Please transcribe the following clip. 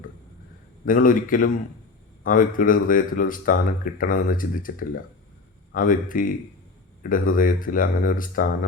നിങ്ങളൊരിക്കലും ആ വ്യക്തിയുടെ ഹൃദയത്തിലൊരു സ്ഥാനം കിട്ടണമെന്ന് ചിന്തിച്ചിട്ടില്ല. ആ വ്യക്തിയുടെ ഹൃദയത്തിൽ അങ്ങനെ ഒരു സ്ഥാനം.